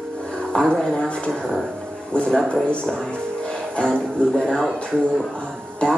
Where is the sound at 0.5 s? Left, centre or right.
Left.